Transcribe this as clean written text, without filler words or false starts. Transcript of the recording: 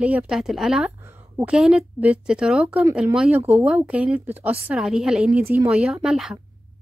بتاعة القلعة، وكانت بتتراكم المية جوه وكانت بتأثر عليها لأن دي مية مالحة.